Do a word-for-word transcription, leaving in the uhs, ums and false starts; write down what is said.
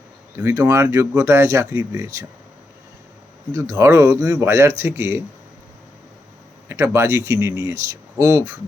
তুমি তোমার যোগ্যতায় চাকরি পেয়েছ, কিন্তু ধরো তুমি বাজার থেকে একটা বাজি কিনে নিয়ে এসছো, খুব।